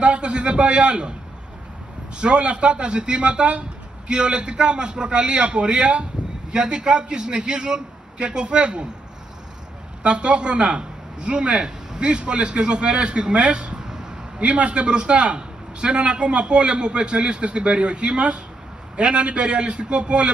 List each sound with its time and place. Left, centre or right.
0.0 s a man's voice: right
2.1 s a man's voice: right
10.0 s a man's voice: right
13.8 s a sound: right
14.4 s a man's voice: right